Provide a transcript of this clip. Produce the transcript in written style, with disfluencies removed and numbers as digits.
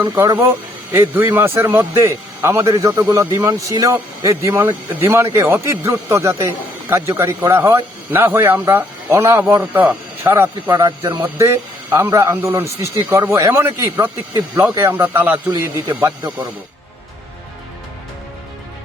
করব। এই 2 মাসের মধ্যে আমাদের যতগুলো ডিমান্ড ছিল, এই ডিমান্ডকে অতি দ্রুত যাতে কার্যকারী করা হয়, না হয় আমরা অনবরত সারা ত্রিপুরা রাজ্যের মধ্যে আমরা আন্দোলন সৃষ্টি করব, এমনকি প্রত্যেকটি ব্লকে আমরা তালা ঝুলিয়ে দিতে বাধ্য করব।